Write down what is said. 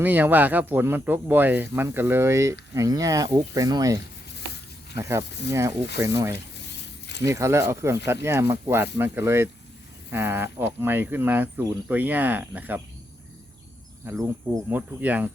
นี่อย่างว่าครับฝนมันตกบ่อย มันก็เลยไอ้หญ้าอุกไปหน่อย นะครับหญ้าอุกไปหน่อย นี่เขาแล้วเอาเครื่องตัดหญ้ามากวาดมันก็เลย ออกใหม่ขึ้นมาศูนย์ตัวหญ้านะครับ ลุงปลูกหมดทุกอย่าง